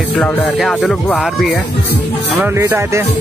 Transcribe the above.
Cloud है, आधे लोग बाहर भी है, हम लोग लेट आए थे।